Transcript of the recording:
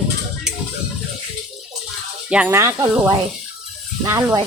อย่างน้าก็รวย น้ารวย